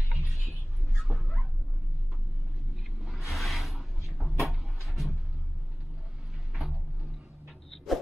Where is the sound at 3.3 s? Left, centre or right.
Centre.